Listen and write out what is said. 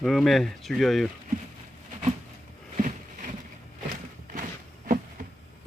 음에 죽여요.